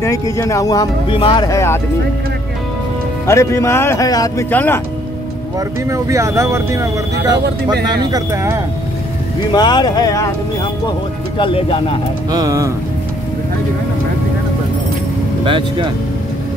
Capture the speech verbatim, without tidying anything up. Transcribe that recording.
नहीं कीजिए ना, वहाँ बीमार है आदमी। अरे बीमार है आदमी, चलना। वर्दी में, वो भी आधा वर्दी में, वर्दी का बदनामी करते हैं। बीमार है आदमी, हमको हॉस्पिटल ले जाना है। हाँ हाँ। दिखाई दिखाई ना, बैच दिखाई ना, बैच का।